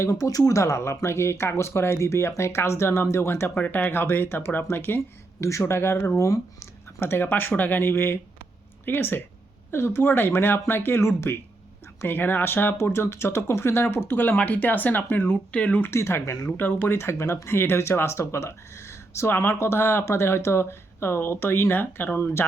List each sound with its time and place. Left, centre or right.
0.0 s speech: left
0.3 s speech: left
6.1 s speech: left
7.0 s speech: left
15.9 s speech: left